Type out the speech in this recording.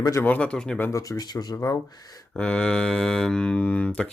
Będzie można, to już nie będę oczywiście używał. Taki.